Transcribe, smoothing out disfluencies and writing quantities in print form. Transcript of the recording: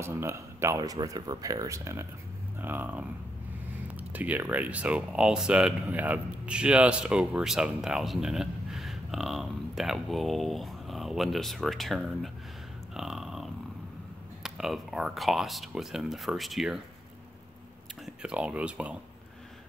$1,000 worth of repairs in it to get it ready. So all said, we have just over 7,000 in it. That will lend us a return of our cost within the first year, if all goes well.